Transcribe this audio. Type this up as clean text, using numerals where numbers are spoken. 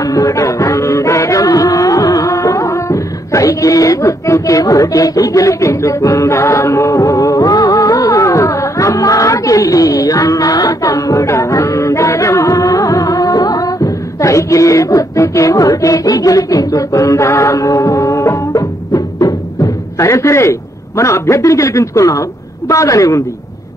అందరం సైకిల్ గుర్తుకే ఓటేసి గెలిపించుకుందాము. అమ్మా చెల్లి అన్న తమ్ముడ అందరం సైకిల్ గుర్తుకే ఓటేసి గెలిపించుకుందాము. సరే సరే, మనం అభ్యర్థిని గెలిపించుకున్నాం, బాగానే ఉంది.